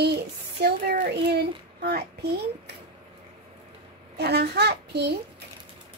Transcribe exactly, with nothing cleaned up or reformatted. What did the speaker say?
Silver in hot pink and a hot pink.